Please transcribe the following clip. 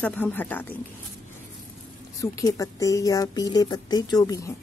सब हम हटा देंगे, सूखे पत्ते या पीले पत्ते जो भी हैं।